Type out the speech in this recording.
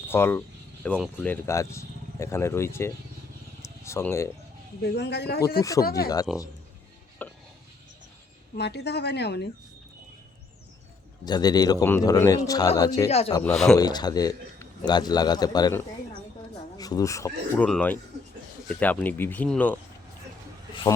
ফল এবং ফুলের গাছ এখানে রয়েছে, সঙ্গে বেগুন গাছ প্রচুর সবজি গাছ। মাটিতে হবে না এমনি। যাদের এইরকম ধরনের ছাদ আছে, আপনারাও এই ছাদে গাছ লাগাতে পারেন। শুধু শখ পূরণ নয়, এতে আপনি বিভিন্ন।